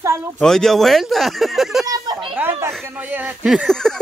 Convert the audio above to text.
Hoy dio vuelta. Parranda que no llegue.